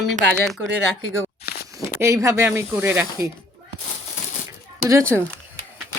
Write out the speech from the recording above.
আমি বাজার করে রাখি গো, এইভাবে আমি করে রাখি, বুঝেছো?